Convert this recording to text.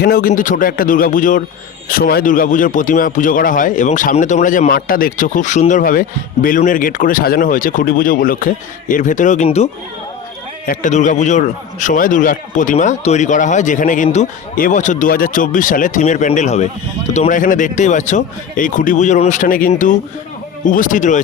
এখানেও কিন্তু ছোট একটা দুর্গাপুজোর সময় দুর্গাপুজোর প্রতিমা পুজো করা হয় এবং সামনে তোমরা যে মাঠটা দেখছো খুব সুন্দরভাবে বেলুনের গেট করে সাজানো হয়েছে খুঁটি পুজো উপলক্ষে। এর ভেতরেও কিন্তু একটা দুর্গাপুজোর সময় দুর্গা প্রতিমা তৈরি করা হয়, যেখানে কিন্তু এবছর 2024 সালে থিমের প্যান্ডেল হবে। তো তোমরা এখানে দেখতেই পাচ্ছ এই খুঁটি পুজোর অনুষ্ঠানে কিন্তু উপস্থিত রয়েছে।